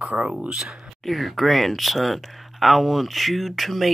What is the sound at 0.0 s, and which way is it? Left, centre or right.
Speech, right.